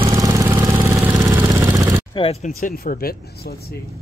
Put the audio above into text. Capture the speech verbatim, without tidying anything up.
All right, it's been sitting for a bit, so let's see.